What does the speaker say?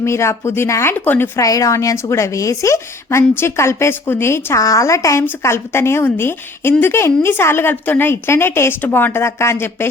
పుదీనా అండ్ కొన్ని fried onions కూడా వేసి మంచిగా కలిపేసుకుంది. చాలా టైమ్స్ కలుపుతూనే ఉంది. ఎందుకే ఎన్నిసార్లు కలుపుతున్నా ఇట్లనే టేస్ట్ బాగుంటుంది అక్క అని చెప్పేసి.